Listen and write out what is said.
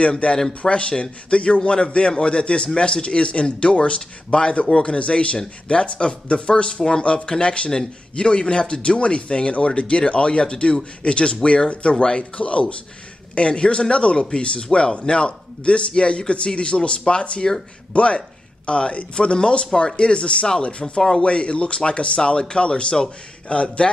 Them that impression that you're one of them or that this message is endorsed by the organization. That's the first form of connection, and you don't even have to do anything in order to get it. All you have to do is just wear the right clothes. And here's another little piece as well. Now, this, yeah, you could see these little spots here, but for the most part, it is a solid. From far away, it looks like a solid color. So that